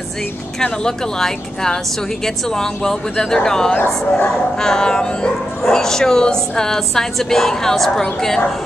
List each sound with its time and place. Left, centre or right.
0.6 s speech: centre
3.7 s speech: left
4.6 s speech: centre